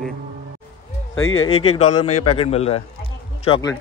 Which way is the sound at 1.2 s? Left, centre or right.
Left.